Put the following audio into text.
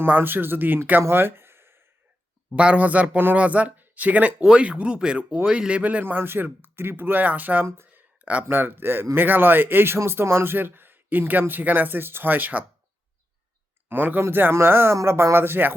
মানুষের যদি ইনকাম হয় 12,000, 15,000, সেখানে ওই গ্রুপের ওই লেভেলের মানুষের ত্রিপুরায়, আসাম, আপনার মেঘালয়, এই সমস্ত মানুষের ইনকাম সেখানে আছে 6-7। মনে করেন যে আমরা বাংলাদেশে এখন।